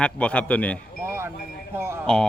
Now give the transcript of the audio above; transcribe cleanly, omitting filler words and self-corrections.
ฮักบ่ครับตัวนี้ บ่อันพ่อ อ๋อ